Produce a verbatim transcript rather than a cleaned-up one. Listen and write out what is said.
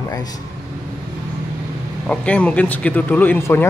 S. Oke, mungkin segitu dulu infonya.